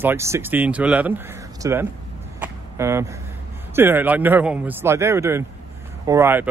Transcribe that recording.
Like 16 to 11 to them. So, you know, like no one was like, they were doing all right, but.